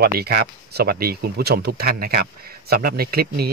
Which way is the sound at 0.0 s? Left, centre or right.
Right.